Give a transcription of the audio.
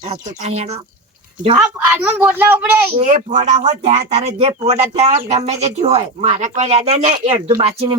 હા, તો તારે હેડો. જો. આ હાથમાં બોટલા ઉપડે. એ ફોડા હોય ત્યાં તારે જે ફોડા થયા હોય, ગમે તે થયું હોય, મારે કોઈ યાદ ને એ અડધું બાચીને.